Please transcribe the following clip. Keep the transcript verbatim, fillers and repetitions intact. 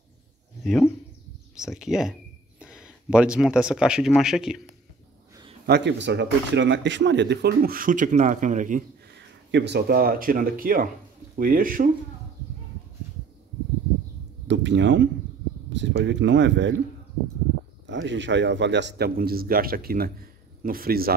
Viu? Isso aqui é. Bora desmontar essa caixa de marcha aqui. Aqui, pessoal, já tô tirando a... Ixi, Maria, deixa eu um chute aqui na câmera aqui. Aqui, pessoal, tá tirando aqui, ó, o eixo do pinhão. Vocês podem ver que não é velho. Tá? A gente vai avaliar se tem algum desgaste aqui, né, no frisado.